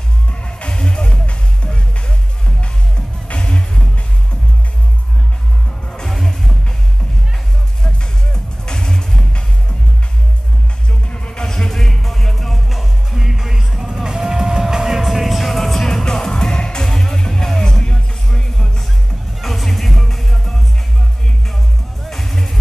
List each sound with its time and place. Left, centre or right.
0.3 s music: left
0.7 s music: left
3.3 s music: left
6.0 s music: centre
7.8 s music: left
11.1 s music: left
11.4 s music: centre
12.6 s music: centre
16.3 s music: left
19.4 s music: centre
22.0 s music: centre